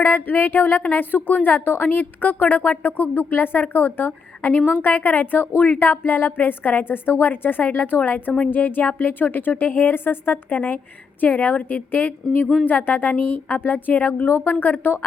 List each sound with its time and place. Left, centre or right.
0.0 s a woman's voice: left